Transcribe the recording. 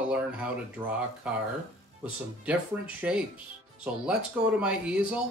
Learn how to draw a car with some different shapes. So let's go to my easel.